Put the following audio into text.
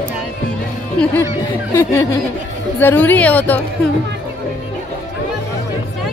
ज़रूरी है वो तो।